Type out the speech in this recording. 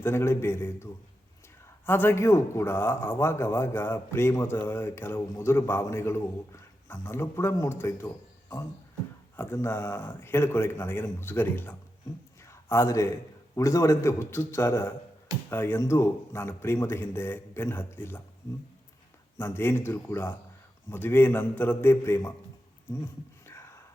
ಚಿಂತನೆಗಳೇ ಬೇರೆ ಇದ್ದವು. ಆದಾಗ್ಯೂ ಕೂಡ ಆವಾಗವಾಗ ಪ್ರೇಮದ ಕೆಲವು ಮಧುರ ಭಾವನೆಗಳು ನನ್ನಲ್ಲೂ ಕೂಡ ಮೂಡ್ತಾಯಿದ್ದವು. ಅದನ್ನು ಹೇಳ್ಕೊಳ್ಳೋಕ್ಕೆ ನನಗೇನು ಮುಜುಗರ ಇಲ್ಲ. ಆದರೆ ಉಳಿದವರಂತೆ ಹುಚ್ಚುಚ್ಚಾರ ಎಂದೂ ನಾನು ಪ್ರೇಮದ ಹಿಂದೆ ಬೆನ್ನು ಹತ್ತಲಿಲ್ಲ. ನಂದೇನಿದ್ದರೂ ಕೂಡ ಮದುವೆ ನಂತರದ್ದೇ ಪ್ರೇಮ.